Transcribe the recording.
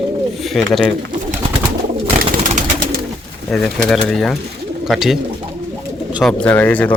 ফেদারের, এই যে ফেদারের ইয়া কাঠি সব জায়গায়। এই যে।